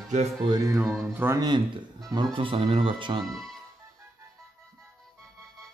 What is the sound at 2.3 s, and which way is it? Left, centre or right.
Speech, right.